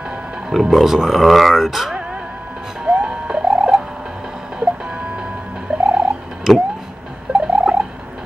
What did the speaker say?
Bowser like, alright. Nope.